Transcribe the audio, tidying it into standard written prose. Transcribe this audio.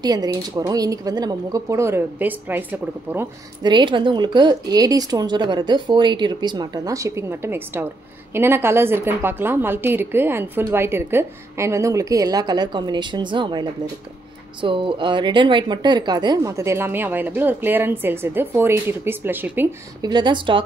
அந்த ரேஞ்சுக்கு வரும். இன்றைக்கி வந்து நம்ம முகப்போட ஒரு பெஸ்ட் ப்ரைஸில் கொடுக்க போகிறோம். இந்த ரேட் வந்து உங்களுக்கு ஏடி ஸ்டோன்ஸோட வருது. 480 ருபீஸ் மட்டும் தான். ஷிப்பிங் மட்டும் எக்ஸ்ட்ரா வரும். என்னென்ன கலர்ஸ் இருக்குன்னு பார்க்கலாம். மல்டி இருக்குது and full white இருக்குது. அண்ட் வந்து உங்களுக்கு எல்லா கலர் காம்பினேஷன்ஸும் அவைலபிள் இருக்குது. So red and white மட்டும் இருக்காது, மற்றது எல்லாமே அவைலபிள். ஒரு கிளியரன்ஸ் சேல்ஸ் இது. 480 rupees plus shipping. இவ்வளோ தான் ஸ்டாக்.